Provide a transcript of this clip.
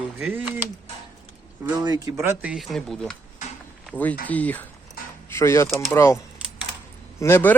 Другий. Великі, брати їх не буду. Ви ті їх, що я там брав, не берете.